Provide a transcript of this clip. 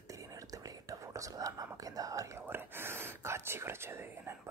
திடீர்னு எடுத்து வெளியிட்ட ஃபோட்டோஸில் தான் நமக்கு இந்த ஆரிய ஒரு காட்சி கிடைச்சது நண்பா.